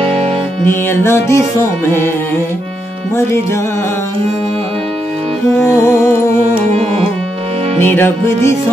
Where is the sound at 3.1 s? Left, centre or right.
Centre.